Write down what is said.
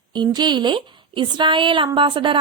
ഇന്ത്യയിലെ Israel ambassador.